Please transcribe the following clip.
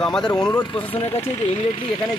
তো আমাদের অনুরোধ প্রশাসনের কাছে যে ইমিডিয়েটলি এখানে।